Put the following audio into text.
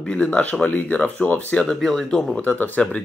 Убили нашего лидера, все на Белый дом, и вот эта вся бредня.